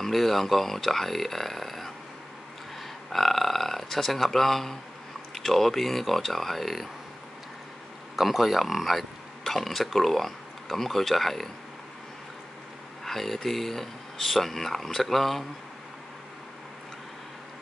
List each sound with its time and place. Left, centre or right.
0.0 s speech: centre
3.1 s a sound: centre
5.3 s speech: centre
8.2 s speech: centre
13.0 s speech: centre